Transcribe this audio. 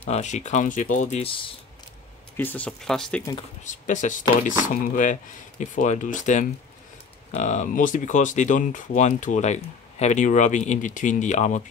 She comes with all these pieces of plastic, and it's best I store this somewhere before I lose them. Mostly because they don't want to like have any rubbing in between the armor.